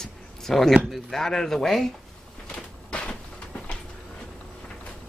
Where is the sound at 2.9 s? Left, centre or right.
Centre.